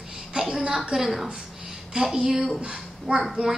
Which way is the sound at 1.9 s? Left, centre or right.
Right.